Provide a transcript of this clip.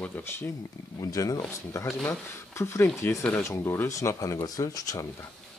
것 역시 문제는 없습니다. 하지만 풀프레임 DSLR 정도를 수납하는 것을 추천합니다.